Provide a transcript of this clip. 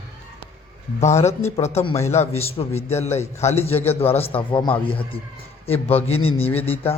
ભારતની પ્રથમ મહિલા વિશ્વવિદ્યાલય ખાલી જગ્યા દ્વારા સ્થાપવામાં આવી હતી. એ ભગિની નિવેદિતા.